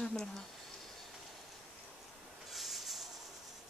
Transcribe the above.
Med den her.